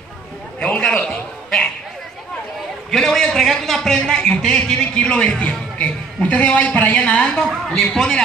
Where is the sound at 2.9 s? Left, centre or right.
Centre.